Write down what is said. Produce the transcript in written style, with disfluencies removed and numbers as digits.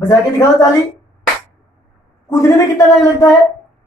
बजा के दिखाओ ताली। कूदने में कितना टाइम लगता है?